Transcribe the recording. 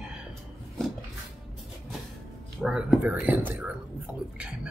Right at the very end there, a little gloop came